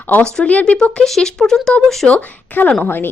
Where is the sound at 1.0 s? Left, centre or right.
Centre.